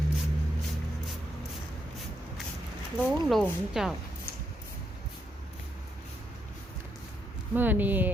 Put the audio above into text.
โล่งๆ เจ้า มื้อนี้